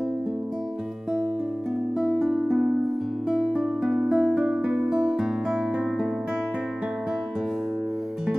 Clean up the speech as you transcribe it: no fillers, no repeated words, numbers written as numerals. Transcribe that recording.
(no speech)